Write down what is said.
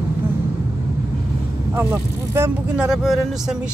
Allah, ben bugün araba öğrenirsem hiç.